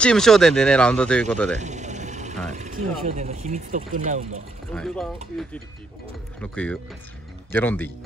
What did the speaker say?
チーム商店でね、ラウンドということで、はい。チーム商店の秘密特訓ラウンド。はい。 6番ユーティリティの方。 6U ゲロンディ。